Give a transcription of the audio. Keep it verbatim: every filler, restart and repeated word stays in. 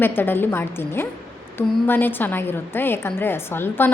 ಮೆಥಡಲ್ಲಿ ಮಾಡ್ತೀನಿ, ತುಂಬಾ ಚೆನ್ನಾಗಿರುತ್ತೆ. ಯಾಕಂದರೆ ಸ್ವಲ್ಪ.